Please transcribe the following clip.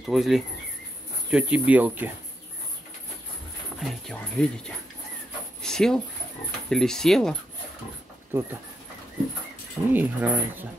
Возле тети Белки. Видите, вон, видите? Сел или села кто-то и играется.